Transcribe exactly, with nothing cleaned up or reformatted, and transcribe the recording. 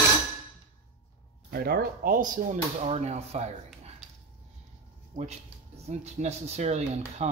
All right, our, all cylinders are now firing, which isn't necessarily uncommon.